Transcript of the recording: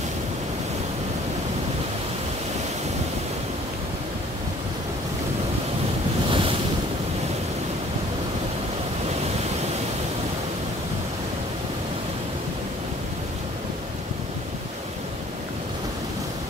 (no speech)